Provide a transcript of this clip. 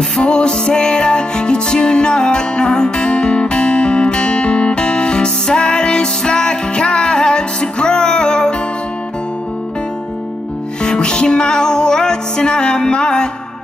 Fool said I, you do not know. Silence like a cancer grows. Well, hear my words and I might.